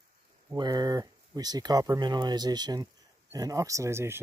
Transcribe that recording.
where we see copper mineralization and oxidization.